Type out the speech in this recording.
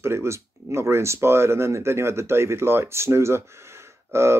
But it was not very inspired. And then you had the David Light snoozer.